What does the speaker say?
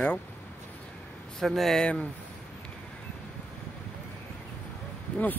Meu, să ne... Nu.